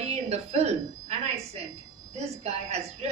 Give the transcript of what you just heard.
In the film, and I said, this guy has